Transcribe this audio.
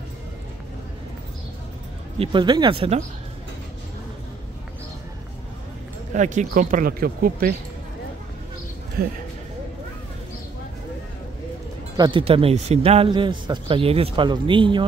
Y pues vénganse, ¿no? Cada quien compra lo que ocupe. Plantitas medicinales, las playerías para los niños.